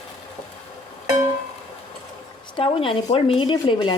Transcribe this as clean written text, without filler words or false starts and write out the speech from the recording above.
Stove ഞാനിപ്പോൾ medium ഫ്ലെയിമിലാണ്.